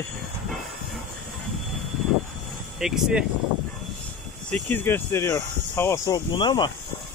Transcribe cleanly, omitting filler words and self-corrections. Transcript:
Eksi 8 gösteriyor hava soğukluğunu ama.